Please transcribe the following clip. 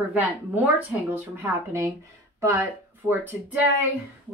Prevent more tangles from happening. But for today,